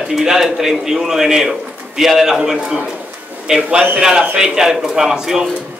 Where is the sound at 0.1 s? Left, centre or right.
Centre.